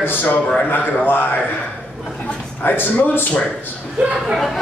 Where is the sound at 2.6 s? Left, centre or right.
Left.